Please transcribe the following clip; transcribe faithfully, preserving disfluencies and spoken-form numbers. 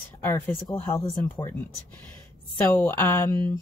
Our physical health is important. So, um,